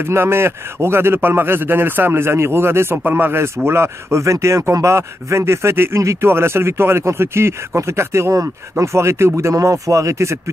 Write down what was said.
Ma mère, regardez le palmarès de Daniel Sam, les amis. Regardez son palmarès. Voilà, 21 combats, 20 défaites et une victoire. Et la seule victoire, elle est contre qui? Contre Carteron. Donc, faut arrêter au bout d'un moment, faut arrêter cette putain.